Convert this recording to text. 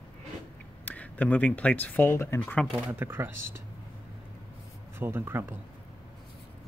The moving plates fold and crumple at the crust. Fold and crumple.